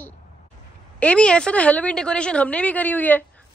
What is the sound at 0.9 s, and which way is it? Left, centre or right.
A woman's voice, centre.